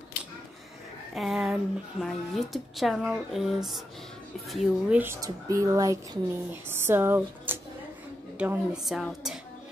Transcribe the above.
And my YouTube channel is If You Wish to Be Like Me, so don't miss out.